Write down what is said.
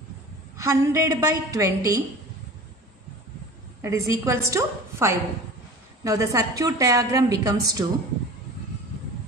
100 by 20, that is equals to 5 ohm. Now the circuit diagram becomes to.